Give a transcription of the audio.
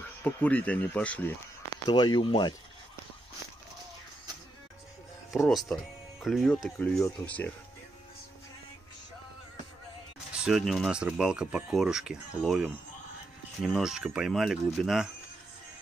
Покурить они пошли. Твою мать. Просто клюет и клюет у всех. Сегодня у нас рыбалка по корюшке. Ловим. Немножечко поймали, глубина.